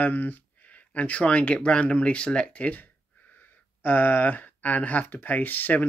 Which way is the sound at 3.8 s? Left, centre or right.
Left.